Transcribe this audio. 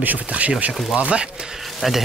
بنشوف التخشيبه بشكل واضح. عندنا.